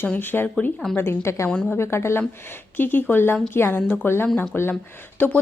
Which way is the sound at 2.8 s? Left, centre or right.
Left.